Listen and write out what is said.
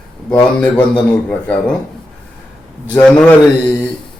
భవన నిబంధనల ప్రకారం జనవరి